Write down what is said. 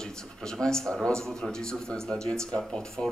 Rodziców. Proszę Państwa, rozwód rodziców to jest dla dziecka potworny.